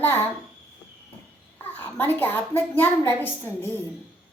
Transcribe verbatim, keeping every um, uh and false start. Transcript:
మనకి ఆత్మజ్ఞానం లభిస్తుంది.